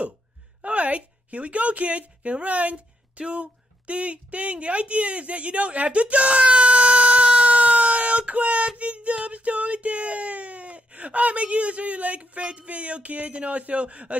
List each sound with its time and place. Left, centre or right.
0.6 s speech: right
8.3 s child singing: right
8.7 s a sound: right